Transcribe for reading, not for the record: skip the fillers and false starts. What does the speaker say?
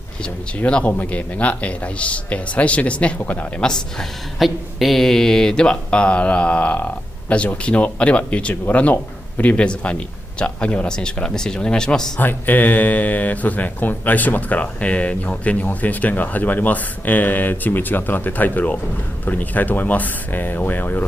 非常に重要なホームゲームが、再来週ですね、行われます。はい、ではラジオ昨日あるいは YouTube ご覧のブリーブレイズファンに、じゃあ萩原選手からメッセージお願いします。はい、そうですね、来週末から、全日本選手権が始まります。チーム一丸となってタイトルを取りに行きたいと思います。応援をよろ